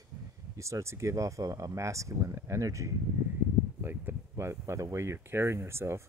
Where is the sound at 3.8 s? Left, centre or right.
Right.